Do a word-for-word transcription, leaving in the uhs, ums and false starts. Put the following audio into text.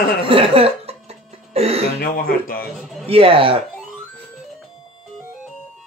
So no more hot dogs. Yeah.